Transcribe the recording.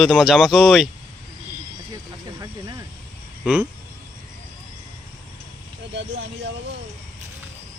তোমার জামা কই? হুম। দাদু, আমি যাবো গো।